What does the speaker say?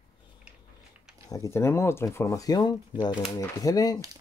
Aquí tenemos otra información de Adrenalyn XL.